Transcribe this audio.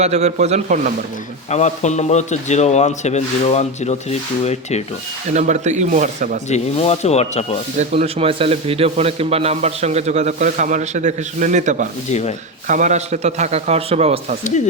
যোগাযোগের প্রয়োজন phone number বলবেন। আমার ফোন নম্বর হচ্ছে 01701032832। এই নাম্বারে তো ইমো হোয়াটসঅ্যাপ আছে। জি, ইমো আছে, হোয়াটসঅ্যাপও আছে। যে কোনো সময় চাইলে ভিডিও ফোনে কিংবা নাম্বার সঙ্গে যোগাযোগ করে খামার এসে দেখে শুনে নিতে পারবে। জি ভাই। খামার আসলে তো থাকা খাওয়ার সুব্যবস্থা আছে। জি।